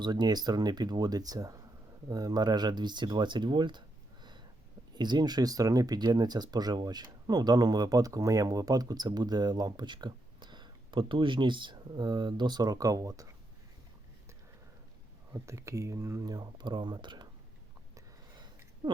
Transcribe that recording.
З однієї сторони підводиться мережа 220 вольт, і з іншої сторони під'єднується споживач. Ну, в даному випадку, в моєму випадку, це буде лампочка. Потужність до 40 Вт. Ось такі у нього параметри.